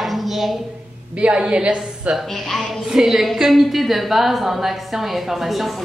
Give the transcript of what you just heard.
BAILS. C'est le comité de base en action et information pour